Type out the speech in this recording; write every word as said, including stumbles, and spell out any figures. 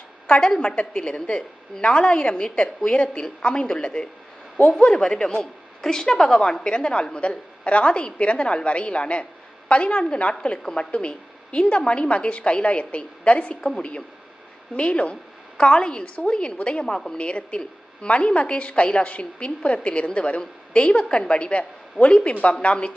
கடல் மட்டத்திலிருந்து நாலாயிரம் மீட்டர் உயரத்தில் அமைந்துள்ளது. ஒவ்வொரு வருடமும் கிருஷ்ண பகவான் பிறந்த நாள் முதல் ராதை பிறந்த நாள் வரையிலான பதினான்கு நாட்களுக்கு மட்டுமே இந்த மணி மகேஷ் கைலாயத்தை தரிசிக்க முடியும். மேலும் காலையில் சூரியன் உதயமாகும் நேரத்தில் மணி மகேஷ் கைலாஷின் பின்புறத்திலிருந்து வரும் தெய்வக்கண் வடிவ ஒளிபிம்பம் நாம்.